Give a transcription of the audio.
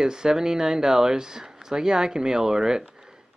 It's $79. It's like, yeah, I can mail order it.